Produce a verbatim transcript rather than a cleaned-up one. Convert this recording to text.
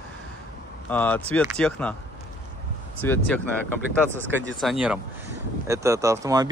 А, цвет техно. Цвет техно, комплектация с кондиционером. Этот автомобиль.